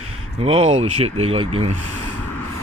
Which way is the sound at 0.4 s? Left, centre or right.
Centre.